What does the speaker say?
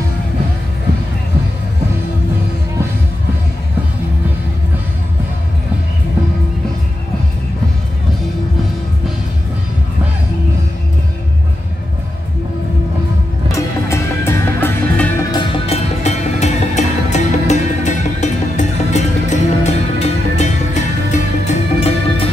(no speech)